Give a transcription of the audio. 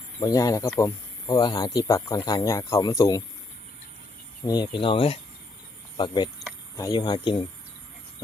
บ่ยากนะครับผม เพราะว่าหาที่ปักค่อนข้างยากเขามันสูง นี่พี่น้องเอ้ย ปักเบ็ดหาอยู่หากิน